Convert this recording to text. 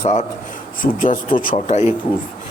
7, সূর্যাস্ত 6টা 21।